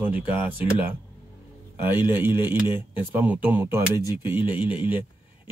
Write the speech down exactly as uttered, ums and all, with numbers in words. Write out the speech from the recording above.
On dit que celui-là, ah, il est, il est, il est, n'est-ce pas, Mouton, Mouton avait dit qu'il est, il est, il est.